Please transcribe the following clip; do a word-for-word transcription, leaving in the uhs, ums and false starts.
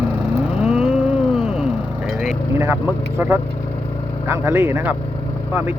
อืม นี่นะครับมึกสดๆ กลางทะเลนะครับ ก็มี